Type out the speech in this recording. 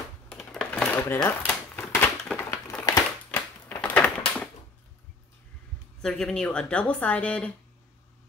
Let me open it up. So they're giving you a double-sided